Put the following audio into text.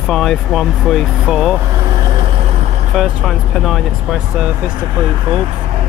5134. First TransPennine Express service to Cleethorpes.